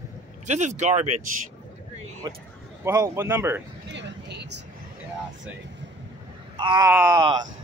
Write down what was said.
This is garbage. Agreed. What? Well, what number? I give it an 8. Yeah, same. Ah.